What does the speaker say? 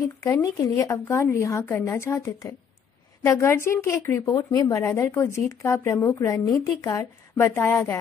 करने के लिए अफगान रिहा करना चाहते थे। The guardian की एक रिपोर्ट में बरादर को जीत का प्रमुख रणनीतिकार बताया गया।